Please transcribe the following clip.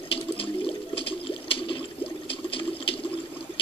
(no speech)